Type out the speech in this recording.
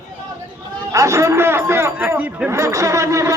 আসন্ন লোকসভা নির্বাচন।